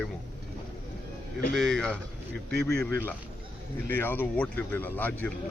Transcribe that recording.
Time ಇಲ್ಲಿ ಈ TB ಇರಲಿಲ್ಲ, ಇಲ್ಲಿ ಯಾವುದೋ ಹೋಟ್ಲ್ ಇರಲಿಲ್ಲ, ಲಾಡ್ಜ್ ಇರಲಿಲ್ಲ.